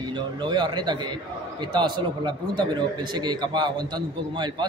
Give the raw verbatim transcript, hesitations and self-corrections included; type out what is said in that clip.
Y lo, lo veo a Reta que, que estaba solo por la punta, pero pensé que capaz aguantando un poco más el pase.